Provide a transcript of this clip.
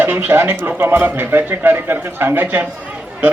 दिवशी अनेक लोक मला भेटायचे, कार्यकर्ते सांगायचे.